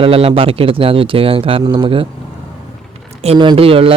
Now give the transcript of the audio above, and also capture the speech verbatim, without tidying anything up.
എല്ലാം പറക്കിയെടുത്തിനകത്ത് വെച്ചേക്കാം. കാരണം നമുക്ക് ഇൻവെൻട്രിയിലുള്ള.